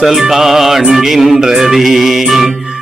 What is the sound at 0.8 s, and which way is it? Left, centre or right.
Music, centre.